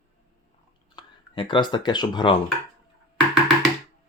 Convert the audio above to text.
Якраз таке, щоб грало.